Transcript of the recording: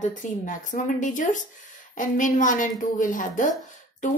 The three maximum integers, and min 1 and 2 will have the two